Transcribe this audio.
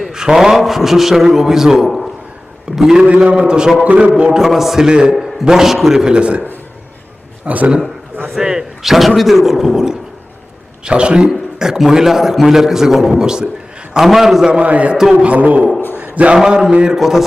সব শ্বশুর শাশুড়ির অভিযোগ, বিয়ে দিলাম এত শখ করে, বউটা আমার ছেলে বশ করে ফেলেছে। আছে না? শাশুড়িদের গল্প বলি। শাশুড়ি এক মহিলা আর এক মহিলার কাছে গল্প করছে, আমার জামাই এত ভালো যে আমার মেয়ের কথা।